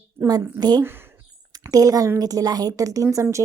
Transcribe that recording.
मध्ये तेल घालून घेतलेलं आहे. तर 3 चमचे.